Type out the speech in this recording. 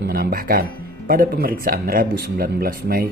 Menambahkan, pada pemeriksaan Rabu 19 Mei,